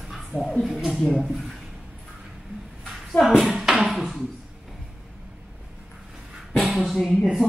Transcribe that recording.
使ってこう起き上がっていく。そしたらこれポストしていいです。ポストしていいんで、